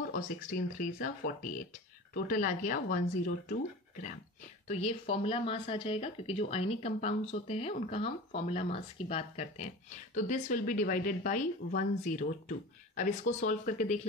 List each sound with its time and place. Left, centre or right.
0.1 s speech: left
4.6 s speech: left